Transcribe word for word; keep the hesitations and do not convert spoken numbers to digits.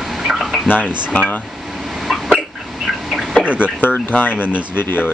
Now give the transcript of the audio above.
Nice, huh? Like the third time in this video.